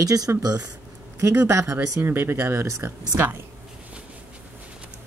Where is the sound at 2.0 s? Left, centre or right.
Right.